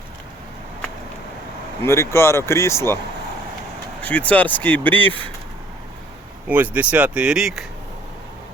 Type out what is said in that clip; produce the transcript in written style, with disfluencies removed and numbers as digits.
Мерикаро крісло. Швейцарський бріф. Ось 10-й рік.